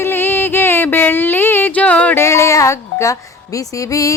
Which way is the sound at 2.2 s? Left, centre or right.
Left.